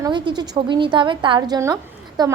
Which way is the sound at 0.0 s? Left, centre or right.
Centre.